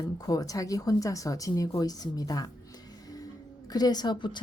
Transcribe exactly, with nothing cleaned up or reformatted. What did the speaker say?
않고 자기 혼자서 지내고 있습니다. 그래서 부처.